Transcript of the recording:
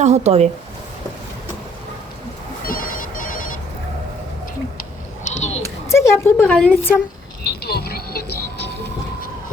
Готові. Це я прибиральниця. Ну добре, ходіть.